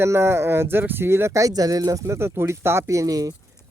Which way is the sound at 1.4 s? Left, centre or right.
Right.